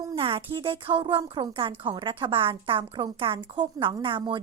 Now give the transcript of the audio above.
งนาที่ได้เข้าร่วมโครงการของรัฐบาลตามโครงการโคกหนองนาโม